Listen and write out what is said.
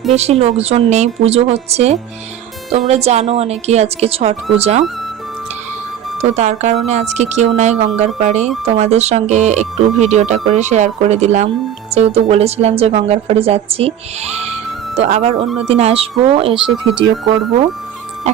বেশি লোকজন নেই, পুজো হচ্ছে। তোমরা জানো অনেকেই আজকে ছট পূজা, তো তার কারণে আজকে কেউ নাই গঙ্গার পাড়ে। তোমাদের সঙ্গে একটু ভিডিওটা করে শেয়ার করে দিলাম, যেহেতু বলেছিলাম যে গঙ্গার পাড়ে যাচ্ছি। তো আবার অন্যদিন আসবো, এসে ভিডিও করব।